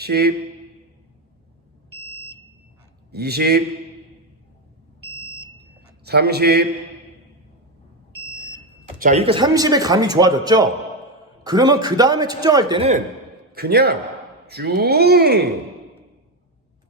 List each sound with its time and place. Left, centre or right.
0.0 s speech: right
3.1 s speech: right
6.1 s speech: right
9.0 s speech: right
13.5 s a man's voice: right